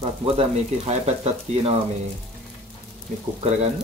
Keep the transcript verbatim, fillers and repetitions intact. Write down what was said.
මොකද මේකේ හය පැත්තක් තියෙනවා මේ මේ කුක් කරගන්න.